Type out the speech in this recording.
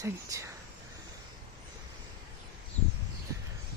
Centre.